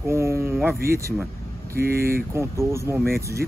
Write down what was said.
Com a vítima, que contou os momentos de